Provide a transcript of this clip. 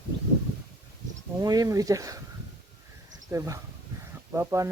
હું એમ વિચાર કે બાપાને.